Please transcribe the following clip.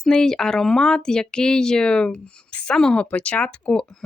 Аромат, який з самого початку.